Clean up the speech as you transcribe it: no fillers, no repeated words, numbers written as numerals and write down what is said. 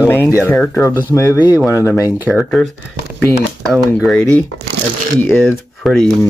Main character of this movie, one of the main characters, being Owen Grady, as he is pretty